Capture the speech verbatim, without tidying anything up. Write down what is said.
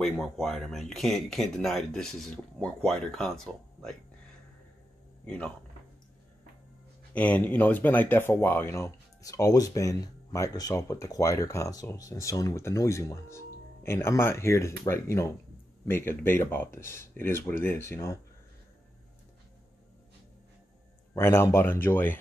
Way more quieter, man. You can't you can't deny that this is a more quieter console. Like, you know. And, you know, it's been like that for a while, you know. It's always been Microsoft with the quieter consoles and Sony with the noisy ones. And I'm not here to, right, you know, make a debate about this. It is what it is, you know. Right now, I'm about to enjoy.